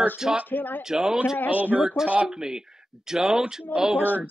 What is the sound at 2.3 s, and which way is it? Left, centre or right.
Speech, right.